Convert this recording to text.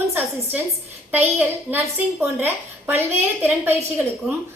Assistance, தையல், nursing போன்ற பல்வேறு திறன் பயிற்சிகளுக்கும்.